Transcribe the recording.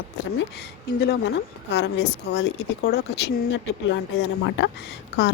మాత్రమే ఇందులో మనం కారం వేసుకోవాలి. ఇది కూడా ఒక చిన్న టిప్ లాంటిది అనమాట. కారం.